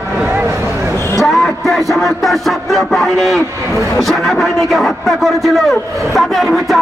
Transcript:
যে সমস্ত শত্রু বাহিনী সেনাবাহিনীকে হত্যা করেছিল তাদের বিচার।